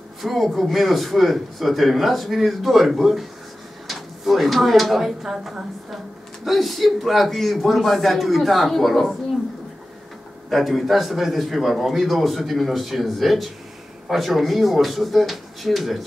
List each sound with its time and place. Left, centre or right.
0.2 s a man's voice: centre
10.5 s a man's voice: centre